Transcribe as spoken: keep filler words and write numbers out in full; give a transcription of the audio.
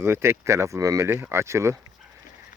Tek taraflı memeli, açılı.